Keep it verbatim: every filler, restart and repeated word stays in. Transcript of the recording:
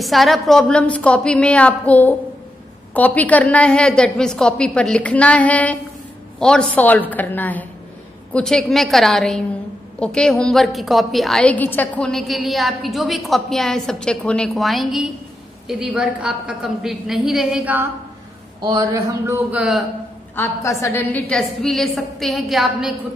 सारा problems copy में आपको कॉपी करना है, that means copy पर लिखना है और सॉल्व करना है। कुछ एक मैं करा रही हूँ। ओके, होमवर्क की कॉपी आएगी चेक होने के लिए, आपकी जो भी कॉपियां हैं सब चेक होने को आएंगी। यदि वर्क आपका कंप्लीट नहीं रहेगा और हम लोग आपका सडनली टेस्ट भी ले सकते हैं कि आपने खुद।